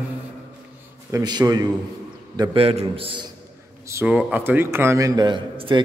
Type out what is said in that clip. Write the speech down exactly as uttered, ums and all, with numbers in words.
Let me show you the bedrooms. So after you climbing the staircase,